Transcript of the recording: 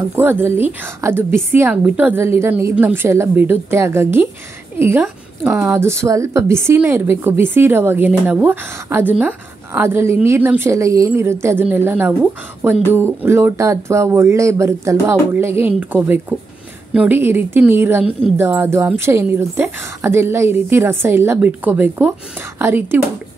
ಅದರಲ್ಲಿ ಅದು ಬಿಸಿ ಆಗಿಬಿಟ್ಟು ಅದರಲ್ಲಿರೋ ನೀರಿನಂಶ ಎಲ್ಲ ಬಿಡುತ್ತೆ. ಹಾಗಾಗಿ ಈಗ ಅದು ಸ್ವಲ್ಪ ಬಿಸಿನೇ ಇರಬೇಕು. ಬಿಸಿ ಇರೋವಾಗೇ ನಾವು ಅದನ್ನು ಅದರಲ್ಲಿ ನೀರಿನಂಶ ಎಲ್ಲ ಏನಿರುತ್ತೆ ಅದನ್ನೆಲ್ಲ ನಾವು ಒಂದು ಲೋಟ ಅಥವಾ ಒಳ್ಳೆ ಬರುತ್ತಲ್ವ, ಆ ಒಳ್ಳೆಗೆ ಹಿಂಡ್ಕೋಬೇಕು. ನೋಡಿ, ಈ ರೀತಿ ನೀರಂದ ಅದು ಅಂಶ ಏನಿರುತ್ತೆ ಅದೆಲ್ಲ ಈ ರೀತಿ ರಸ ಎಲ್ಲ ಬಿಟ್ಕೋಬೇಕು. ಆ ರೀತಿ.